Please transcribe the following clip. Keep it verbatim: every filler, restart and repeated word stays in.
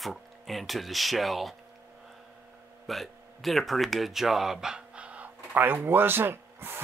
for, into the shell, but did a pretty good job. I wasn't